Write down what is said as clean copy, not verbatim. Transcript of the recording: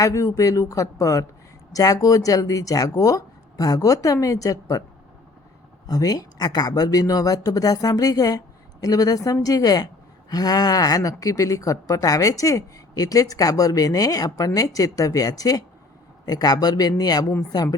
આવ્યું પેલું ખટપટ, જાગો જલ્દી જાગો, ભાગો તમે ઝટપટ. હવે આ કાબરબેનનો અવાજ તો બધા સાંભળી ગયા, એટલે બધા સમજી ગયા, હા, આ નક્કી પેલી ખટપટ આવે છે, એટલે જ કાબરબેને આપણને ચેતવ્યા છે. એ કાબરબેનની આ બૂમ સાંભળી.